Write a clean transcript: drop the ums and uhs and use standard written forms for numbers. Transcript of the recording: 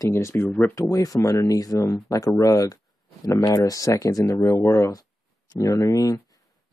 can just be ripped away from underneath them like a rug in a matter of seconds in the real world. You know what I mean?